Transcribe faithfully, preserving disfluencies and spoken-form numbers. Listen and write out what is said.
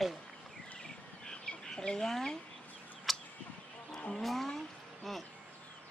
Charlie ហើយ ហើយ។